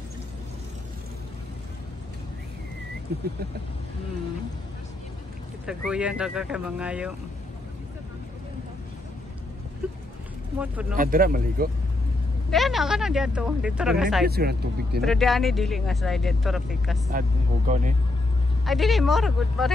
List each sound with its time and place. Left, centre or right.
5.7 s speech: centre
10.6 s speech: centre
11.0 s speech: right
12.4 s speech: centre
14.2 s speech: right
15.0 s speech: centre
17.1 s speech: right
18.7 s speech: centre